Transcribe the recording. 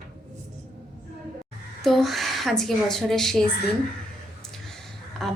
তো আজকে বছরের শেষ দিন।